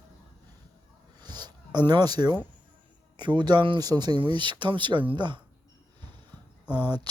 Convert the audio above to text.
안녕하세요. 교장 선생님의 식탐 시간입니다.